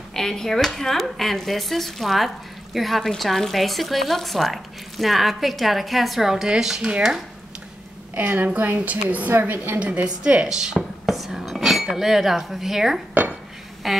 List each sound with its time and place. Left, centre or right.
0.1 s speech: centre
8.1 s a woman's voice: right
9.3 s a woman's voice: right
9.8 s a woman's voice: right
11.1 s cutlery: centre
13.8 s speech: centre